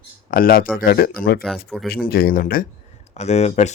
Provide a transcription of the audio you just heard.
അല്ലാത്തവർക്കായിട്ട് നമ്മൾ ട്രാൻസ്പോർട്ടേഷനും ചെയ്യുന്നുണ്ട്. അത് പെറ്റ്.